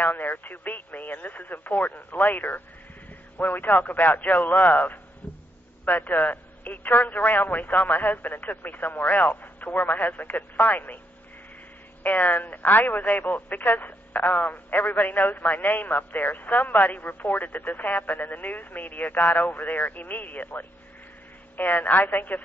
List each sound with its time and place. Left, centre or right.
0.0 s a man's voice: left
12.0 s speech: left